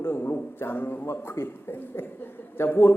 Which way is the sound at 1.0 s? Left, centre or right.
Left.